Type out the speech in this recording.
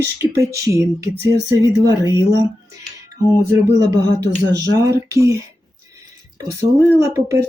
Трішки печінки. Це я все відварила. От, зробила багато зажарки, посолила, поперчила.